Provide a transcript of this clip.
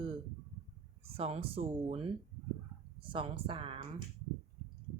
20 23